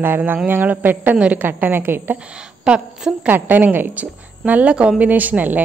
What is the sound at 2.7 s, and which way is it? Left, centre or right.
Speech, centre.